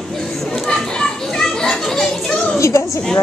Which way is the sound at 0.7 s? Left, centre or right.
Centre.